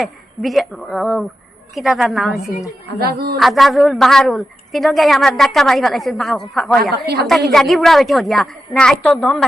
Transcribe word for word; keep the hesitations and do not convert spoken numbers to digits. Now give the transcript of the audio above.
কিতা তার নাম আছিল না, আজাজুল বাহারুল, তিনকে আমার ধাক্কা মারি ফেলাইছিল। হইয়া তাকে জাগি বুড়া বেটি হরিয়া না আজ তো দম।